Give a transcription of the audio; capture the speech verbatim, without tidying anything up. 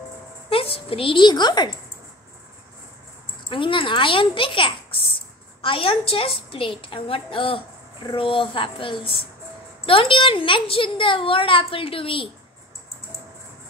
It's pretty good. I mean, an iron pickaxe, iron chest plate, and what a row of apples. Don't even mention the word apple to me.